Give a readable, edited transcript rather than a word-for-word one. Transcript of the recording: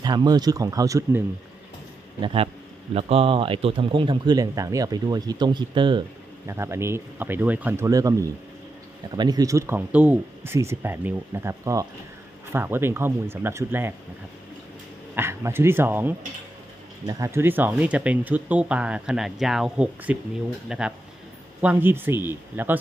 Timer ชุดของเขาชุดหนึ่ง นะครับ แล้วก็ไอตัวทำคลื่นอะไรต่างๆนี่เอาไปด้วยฮีเตอร์นะครับ อันนี้เอาไปด้วย controller ก็มี นะครับอันนี้คือชุดของตู้ 48 นิ้วนะครับ ก็ ฝากไว้เป็นข้อมูลสำหรับชุดแรกนะครับ อ่ะมาชุดที่2นะครับชุดที่ 2 นี่จะเป็นชุดตู้ปลาขนาดยาว 60 นิ้วนะครับ กว้าง 24 แล้วก็